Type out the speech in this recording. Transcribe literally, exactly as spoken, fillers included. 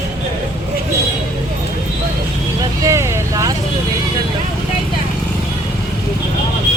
ಇವತ್ತೇ last vehicle.